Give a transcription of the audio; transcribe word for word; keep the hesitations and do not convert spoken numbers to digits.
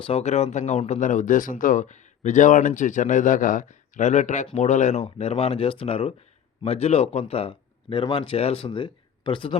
సౌకర్యవంతంగా ఉంటుందనే ఉద్దేశంతో విజయవాడ నుంచి చెన్నై దాకా రైల్వే ట్రాక్ మూడో లైను నిర్మాణం చేస్తున్నారు. మధ్యలో కొంత నిర్మాణం చేయాల్సి ఉంది. ప్రస్తుతం.